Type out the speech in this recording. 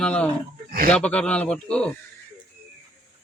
జ్ఞాపకరణాల మటుకు.